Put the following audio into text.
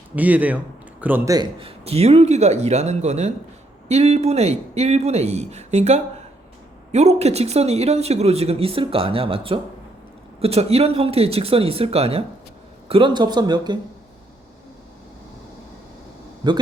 이해돼요? 그런데 기울기가 2라는 거는 1분의 1분의 2. 그러니까 요렇게 직선이 이런 식으로 지금 있을 거 아니야? 맞죠? 그쵸? 이런 형태의 직선이 있을 거 아니야? 그런 접선 몇 개? 몇 개?